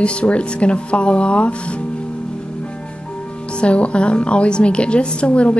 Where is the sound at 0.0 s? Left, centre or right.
Left.